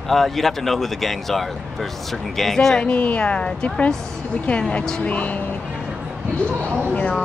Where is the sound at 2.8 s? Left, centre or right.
Left.